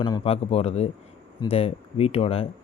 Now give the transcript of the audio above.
இப்போ நம்ம பார்க்க போகிறது இந்த வீட்டோட.